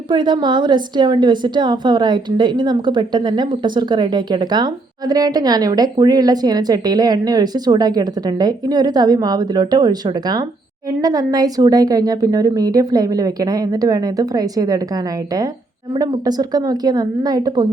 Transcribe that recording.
ഇപ്പോഴിതാ മാവ് റെസ്റ്റ് ചെയ്യാൻ വേണ്ടി വെച്ചിട്ട് ഹാഫ് അവർ ആയിട്ടുണ്ട്. ഇനി നമുക്ക് പെട്ടെന്ന് തന്നെ മുട്ടസുർക്ക റെഡിയാക്കി എടുക്കാം. അതിനായിട്ട് ഞാനിവിടെ കുഴിയുള്ള ചീനച്ചട്ടിയിൽ എണ്ണ ഒഴിച്ച് ചൂടാക്കി എടുത്തിട്ടുണ്ട്. ഇനി ഒരു തവി മാവ് ഇതിലോട്ട് ഒഴിച്ചു കൊടുക്കാം. എണ്ണ നന്നായി ചൂടായി കഴിഞ്ഞാൽ പിന്നെ ഒരു മീഡിയം ഫ്ലെയിമിൽ വെക്കണേ. എന്നിട്ട് വേണം ഇത് ഫ്രൈ ചെയ്തെടുക്കാനായിട്ട്. നമ്മുടെ മുട്ടസുർക്ക നോക്കിയാൽ നന്നായിട്ട് പൊങ്ങി.